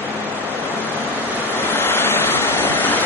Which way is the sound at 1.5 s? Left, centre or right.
Left.